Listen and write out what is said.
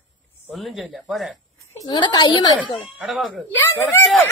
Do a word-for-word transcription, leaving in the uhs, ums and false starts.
ഒന്നും ചെയ്യില്ല, പോരെ. നിങ്ങളുടെ കൈ മാറ്റിക്കോളൂ. അവിടെ നോക്ക്. കിടക്ക്.